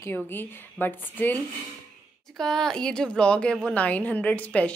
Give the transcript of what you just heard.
होगी, but still का ये जो व्लॉग है वो 900 स्पेशल।